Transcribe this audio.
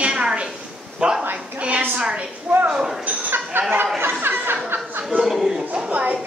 Antarctic. What? Oh my gosh. Antarctic. Whoa. Antarctic. Oh my.